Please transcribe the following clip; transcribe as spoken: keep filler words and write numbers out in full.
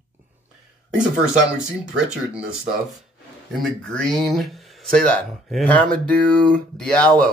I think it's the first time we've seen Pritchard in this stuff. In the green. Say that. Yeah. Hamidou Diallo.